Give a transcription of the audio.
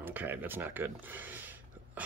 Okay, that's not good.